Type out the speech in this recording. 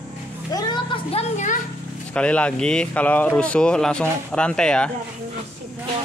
Ya udah lepas jamnya. Sekali lagi kalau rusuh langsung rantai ya.